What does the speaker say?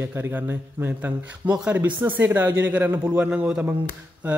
හරි ගන්න, එහෙම නැත්නම් මොකක් හරි බිස්නස් එකකට ආයෝජනය කරන්න පුළුවන් නම් ඔය තමන්.